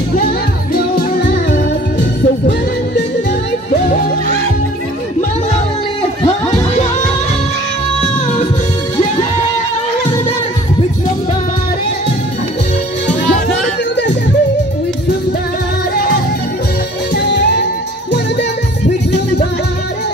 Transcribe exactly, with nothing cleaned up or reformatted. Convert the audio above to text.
That's no love. So when the night falls, my lonely heart calls. Yeah, I wanna dance with somebody. I wanna feel the heat with somebody. I wanna dance with somebody.